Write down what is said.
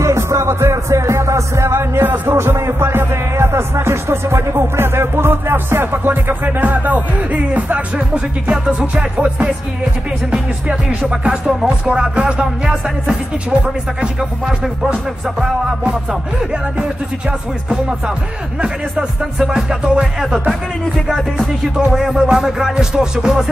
Справа ТРЦ «Лето», слева неразгруженные палеты. Это значит, что сегодня куплеты будут для всех поклонников хэви метал. И также музыки гетто звучать вот здесь. И эти песенки не спеты еще пока что, но скоро от граждан не останется здесь ничего, кроме стаканчиков бумажных, брошенных в забрало ОМОНовцам. Я надеюсь, что сейчас вы с полноцам наконец-то станцевать готовы. Это так или нифига песни хитовые мы вам играли, что все было.